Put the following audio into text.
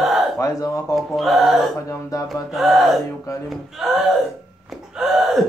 وإذا وقع قول عليهم أخرجهم دابة يكلم.